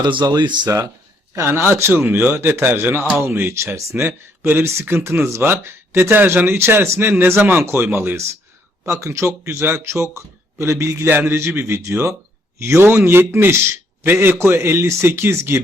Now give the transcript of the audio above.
Arızalıysa, yani açılmıyor, deterjanı almıyor içerisine. Böyle bir sıkıntınız var. Deterjanı içerisine ne zaman koymalıyız? Bakın çok güzel, çok böyle bilgilendirici bir video. Yoğun 70 ve Eko 58 gibi.